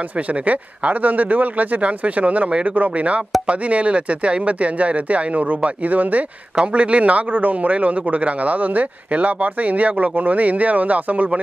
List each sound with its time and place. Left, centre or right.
0.3 s a man's voice: right